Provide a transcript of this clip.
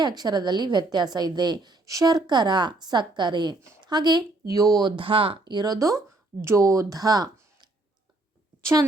ಅಕ್ಷರದಲ್ಲಿ ವ್ಯತ್ಯಾಸ ಇದೆ. ಶರ್ಕರ ಸಕ್ಕರೆ. ಹಾಗೆ ಯೋಧ ಇರೋದು ಜೋಧ.